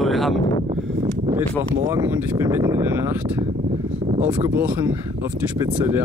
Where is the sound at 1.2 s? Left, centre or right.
Centre.